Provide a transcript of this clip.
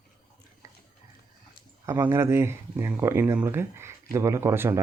അപ്പോൾ അങ്ങനെ അത് ഞാൻ ഇനി നമ്മൾക്ക് ഇതുപോലെ കുറച്ചുണ്ടാക്കാം.